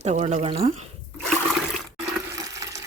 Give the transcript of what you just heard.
ತಗೊಂಡೋಗೋಣ.